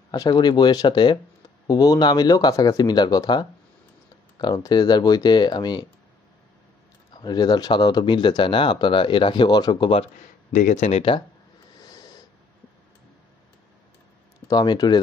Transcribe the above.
আশা করি বইয়ের সাথে হুবহু না মিললেও কাছাকাছি মিলার কথা, কারণ থেরেজার বইতে আমি রেজাল্ট সাধারণত মিলতে চাই না, আপনারা এর আগে অসংখ্যবার দেখেছেন এটা। তো আমি একটু।